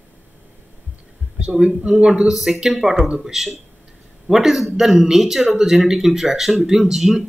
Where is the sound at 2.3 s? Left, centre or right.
Centre.